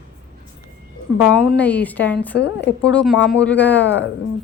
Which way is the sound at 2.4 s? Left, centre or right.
Left.